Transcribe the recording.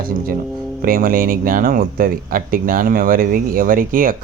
ప్రకాశించును. ప్రేమలేని జ్ఞానం ఉత్తది. అట్టి జ్ఞానం ఎవరికీ.